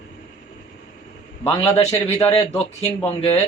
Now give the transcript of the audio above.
বাংলাদেশের ভিতরে দক্ষিণবঙ্গে।